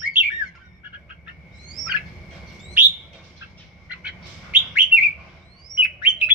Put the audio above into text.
(no speech)